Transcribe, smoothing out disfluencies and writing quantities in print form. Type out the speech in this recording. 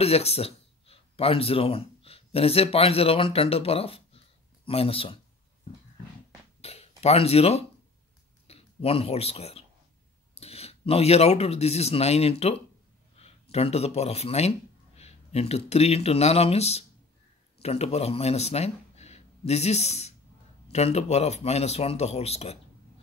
Is x? 0.01. When I say 0.01, 10 to the power of minus 1. 0.01 whole square. Now here out this is 9 into 10 to the power of 9 into 3 into nano means 10 to the power of minus 9. This is 10 to the power of minus 1 the whole square.